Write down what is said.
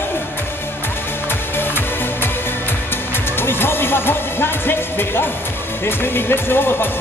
Und ich hoffe, ich mache heute keinen Textfehler. Der ist nämlich letzte Woche passiert.